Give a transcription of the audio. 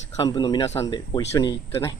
幹部の皆さんでこう一緒に行ったね。